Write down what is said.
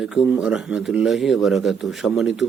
আলাইকুম রহমতুল্লাহি বারাকাতু। সম্মানিত।